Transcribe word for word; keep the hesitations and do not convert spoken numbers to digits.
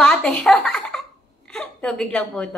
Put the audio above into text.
Ate. Tubig lang po to.